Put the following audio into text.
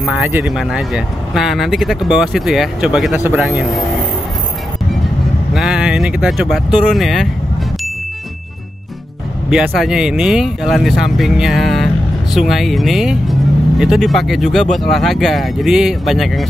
Aja di mana aja. Nah, nanti kita ke bawah situ ya, coba kita seberangin. Nah, ini kita coba turun ya. Biasanya ini jalan di sampingnya sungai ini itu dipakai juga buat olahraga. Jadi banyak yang